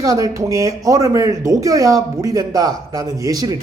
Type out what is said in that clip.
시간을 통해 얼음을 녹여야 물이 된다라는 예시를.